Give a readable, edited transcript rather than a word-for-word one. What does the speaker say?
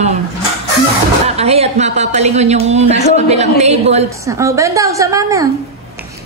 Kakahiyat, mapapalingon yung nasa kabilang table. Oh, bandaw sa mama.